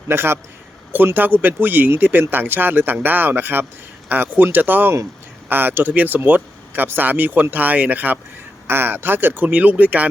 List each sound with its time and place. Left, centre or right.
0.1 s speech: right
8.6 s speech: right